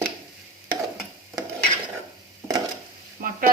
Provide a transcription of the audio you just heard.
ಮಕ್ಕಳ.